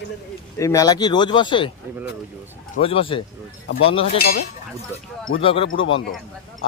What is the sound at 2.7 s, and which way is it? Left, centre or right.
Speech, left.